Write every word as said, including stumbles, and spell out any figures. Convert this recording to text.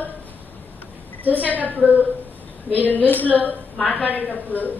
చూసేటప్పుడు మీరు న్యూస్లో మాట్లాడేటప్పుడు.